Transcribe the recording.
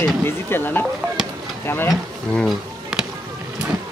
Digital না camera? হুম।